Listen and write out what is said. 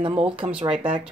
And the mold comes right back to